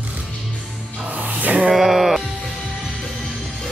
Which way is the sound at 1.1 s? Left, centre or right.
Right.